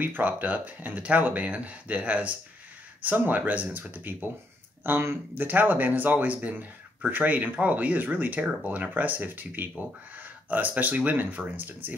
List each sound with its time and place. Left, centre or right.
0.0 s speech: right